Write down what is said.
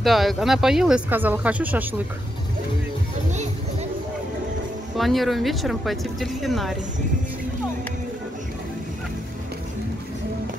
Да, она поела и сказала, хочу шашлык. Планируем вечером пойти в дельфинарий.